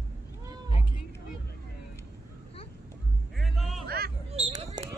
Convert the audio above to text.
Inky.